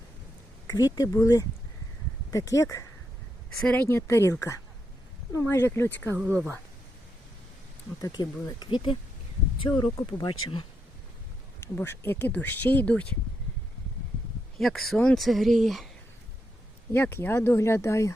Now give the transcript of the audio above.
Квіти були такі, як середня тарілка. Ну, майже як людська голова. Отакі були квіти. Цього року побачимо. Бо ж які дощі йдуть, як сонце гріє, як я доглядаю.